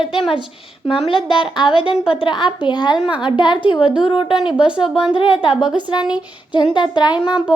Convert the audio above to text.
તેમજ મામલતદાર આવેદનપત્ર આપી. હાલમાં 18થી વધુ રૂટોની બસો બંધ રહેતા બગસરાની જનતા ત્રાહિમામ.